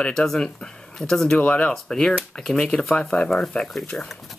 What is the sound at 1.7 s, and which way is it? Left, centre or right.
Speech, centre.